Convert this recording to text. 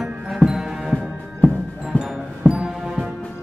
(no speech)